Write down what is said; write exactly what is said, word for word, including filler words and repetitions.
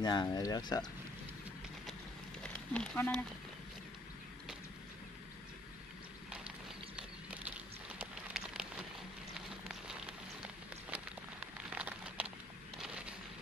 Nhà này rất sợ. Ừ, con này này.